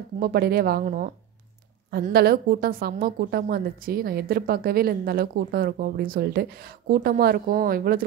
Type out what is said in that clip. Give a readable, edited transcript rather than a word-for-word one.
கும்பப்படையிலே வாங்கினோம். அந்தளவுக்கு கூட்டம், செம்ம கூட்டமாக இருந்துச்சு. நான் எதிர்பார்க்கவே இல்லை இந்த அளவுக்கு கூட்டம் இருக்கும் அப்படின்னு சொல்லிட்டு. கூட்டமாக இருக்கும் இவ்வளோ.